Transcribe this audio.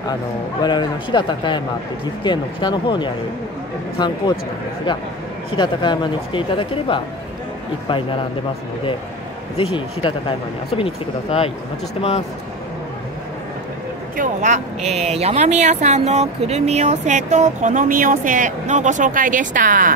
我々の飛騨高山って岐阜県の北の方にある観光地なんですが、飛騨高山に来ていただければいっぱい並んでますので、ぜひ飛騨高山に遊びに来てください。お待ちしてます。今日は、山宮さんのくるみ寄せと好み寄せのご紹介でした。